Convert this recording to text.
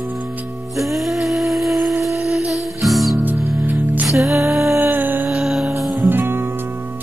This town.